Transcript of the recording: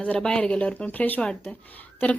जरा बाहेर गेल्यावर पण फ्रेश वाटतं. तर.